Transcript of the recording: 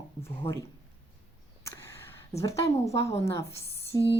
Вгорі. Звертаємо увагу на всі.